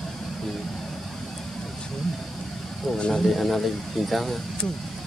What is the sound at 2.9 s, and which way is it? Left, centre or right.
Speech, centre.